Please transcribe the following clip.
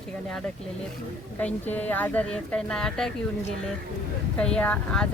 ठिकाणी अडकलेले आहेत, काहींचे आजारी आहेत, काहींना अटॅक येऊन गेलेत, काही.